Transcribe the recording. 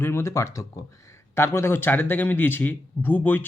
মধ্যে পার্থক্য। তারপর দেখো চারের দাগে আমি দিয়েছি।